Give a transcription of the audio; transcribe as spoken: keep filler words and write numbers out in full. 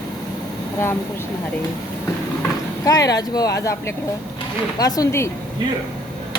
रामकृष्ण हरे. काय राजभाऊ, आज आपल्याकडं बासुंदी? खीर.